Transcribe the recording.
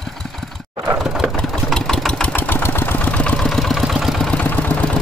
(no speech)